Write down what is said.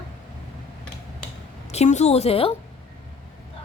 김수호세요?